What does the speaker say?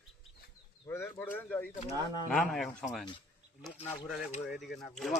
ভরে দেন, ভরে দেন, না না না না, এখন সময় নেই। মুখ না ঘুরালে ঘুরে এদিকে না ঘুরালে।